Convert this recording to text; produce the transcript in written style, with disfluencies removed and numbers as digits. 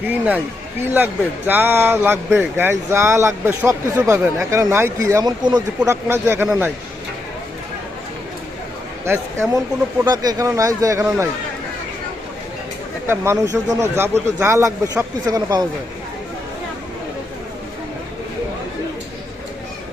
কি নাই, কি লাগবে, যা লাগবে গাইস, যা লাগবে সব কিছু পাবেন এখানে। নাই কি এমন কোনো প্রোডাক্ট নাই যে এখানে নাই গাইস, এমন কোনো প্রোডাক্ট এখানে নাই যে এখানে নাই। একটা মানুষের জন্য যাবতীয় যা লাগবে সব কিছু এখানে পাওয়া যায়।